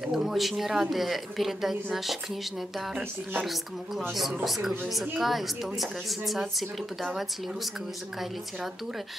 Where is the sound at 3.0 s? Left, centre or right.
Right.